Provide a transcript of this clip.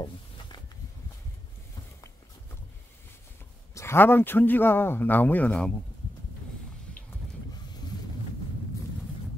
사방천지가 나무요, 나무.